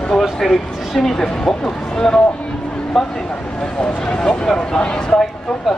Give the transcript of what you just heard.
動している一市民です。ごく普通の一般人なんですね。こうどっかの団体とか。